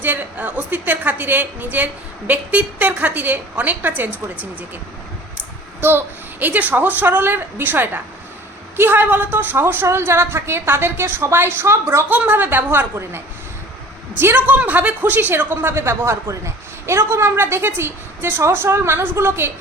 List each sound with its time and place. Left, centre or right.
0.0 s a woman's voice: right
6.4 s a woman's voice: right
12.0 s a woman's voice: right